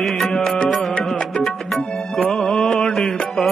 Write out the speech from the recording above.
कौन।